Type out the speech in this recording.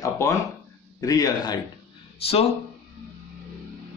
Upon real height. So